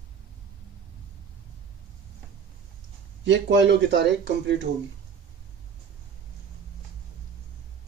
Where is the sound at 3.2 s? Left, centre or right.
Right.